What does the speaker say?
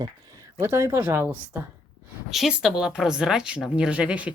Вот вам і пожалуйста. Чиста була прозрачна в нержавящей.